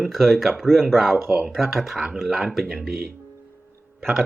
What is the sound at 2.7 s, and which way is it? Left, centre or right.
Speech, centre.